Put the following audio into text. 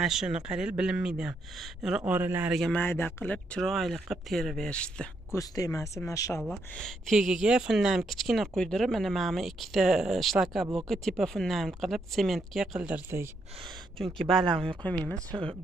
Mana shuni qaranglar, bilinmaydi ham. Oralariga mayda qilib, chiroyli qilib terib berishdi. Ko'z tegmasin, mashalloh. Tagiga fundament kichkina quydirib, mana bu ikkita шлакоблок ka типа fundament qilib sementga qildirdik. Chunki baland uy qilmaymiz.